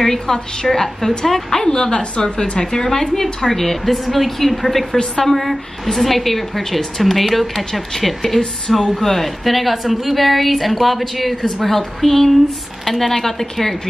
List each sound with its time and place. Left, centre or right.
0.0 s a woman's voice: centre
1.8 s a woman's voice: left
2.6 s a woman's voice: centre